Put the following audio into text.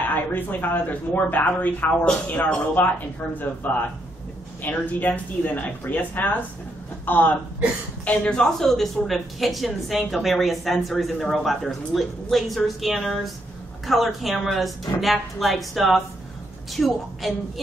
I recently found out there's more battery power in our robot in terms of energy density than a Prius has. And there's also this sort of kitchen sink of various sensors in the robot. There's laser scanners, color cameras, Kinect-like stuff, and